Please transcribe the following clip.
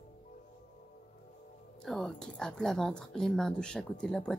Ok, à plat ventre, les mains de chaque côté de la poitrine.